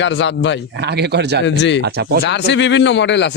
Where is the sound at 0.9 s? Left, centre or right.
Right.